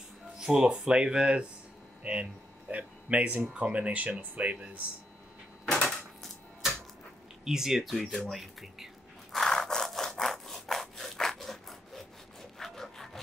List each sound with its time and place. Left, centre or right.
0.4 s speech: centre
5.9 s typewriter: centre
7.4 s speech: centre
9.3 s rub: centre